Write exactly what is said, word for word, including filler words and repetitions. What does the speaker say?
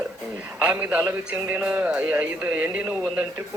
ಆಮೇಲೆ ಅಲಬಿಕ್ಸ್ ಎಂಡಿನ ಇದು ಎಂಡಿನೂ ಒಂದೊಂದು ಟ್ರಿಪ್.